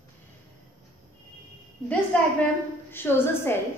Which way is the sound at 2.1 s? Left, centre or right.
Centre.